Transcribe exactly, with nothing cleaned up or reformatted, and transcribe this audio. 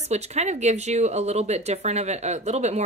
Which kind of gives you a little bit different of it, a little bit more.